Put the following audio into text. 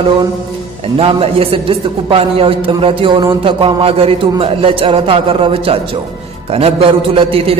እናም የስድስት ኩባንያዎች ጥምረት የሆነውን ተቋም አገሪቱም ለጨረታ አቀረበቻቸው። ከነበሩት ሁለት።